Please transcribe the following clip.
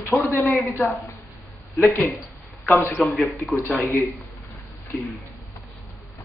छोड़ देना ये विचार। लेकिन कम से कम व्यक्ति को चाहिए कि।